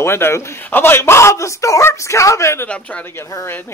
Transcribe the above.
Window. I'm like, Mom, the storm's coming! And I'm trying to get her in.